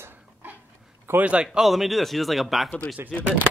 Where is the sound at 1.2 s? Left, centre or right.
Right.